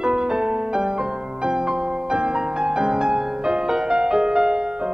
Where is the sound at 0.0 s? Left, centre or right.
Right.